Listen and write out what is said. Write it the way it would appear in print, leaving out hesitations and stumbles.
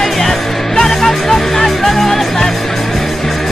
Yes. Gotta go tonight, gotta all the.